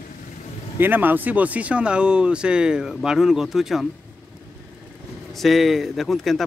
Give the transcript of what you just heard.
ଏନେ ମାଉସୀ ବସିଛନ୍ ଆଉ ସେ ବାଢ଼ୁନ୍ ଗନ୍ଥୁଛନ୍। ସେ ଦେଖୁନ୍ କେନ୍ତା।